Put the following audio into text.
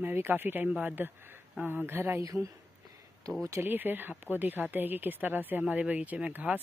मैं भी काफ़ी टाइम बाद घर आई हूँ, तो चलिए फिर आपको दिखाते हैं कि किस तरह से हमारे बगीचे में घास।